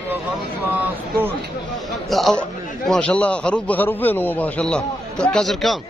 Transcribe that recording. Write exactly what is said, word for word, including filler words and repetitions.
ما شاء الله خروف بخروفين هو ما شاء الله. كاسر كام؟